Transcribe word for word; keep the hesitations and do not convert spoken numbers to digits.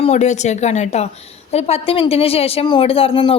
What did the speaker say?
മൂടി വെച്ചേക്കാണ് കേട്ടോ. ഒരു പത്ത് മിനിറ്റിന് ശേഷം മൂടി തുറന്ന് നോക്കും.